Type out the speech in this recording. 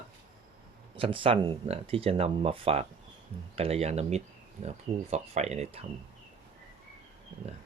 สั้นๆนะที่จะนำมาฝาก กัลยาณมิตรนะผู้ฝักใฝ่ในธรรม นะ